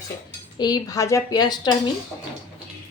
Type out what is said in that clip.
এই ভাজা পেঁয়াজটা আমি